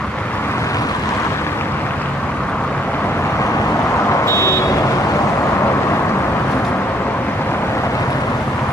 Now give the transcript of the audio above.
(no speech)